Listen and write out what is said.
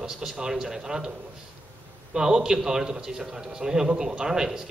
少し変わるんじゃないかなと思います。まあ、大きく変わるとか小さく変わるとか、その辺は僕もわからないですけ